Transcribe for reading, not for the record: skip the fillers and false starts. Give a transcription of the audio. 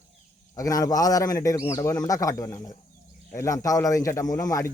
அதுக்கு நான் இப்போ ஆதாரம் என்ன இருக்கும் வேணும்னா காட்டுவேன். நான் எல்லாம் தகவல் சட்டம் மூலம் அடி.